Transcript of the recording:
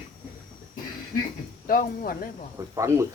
ต้องงวดเลยบ่ ข้อยฝันมื้อ